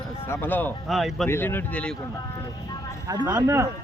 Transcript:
సభలో ఇబ్బంది వెళ్ళినట్టు తెలియకుండా. నాన్న.